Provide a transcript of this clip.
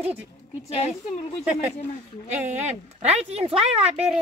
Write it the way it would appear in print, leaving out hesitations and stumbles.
Handiti? Kuitira handiti muri kuchema chema zuva. Ehe, right, inzwai vabereki.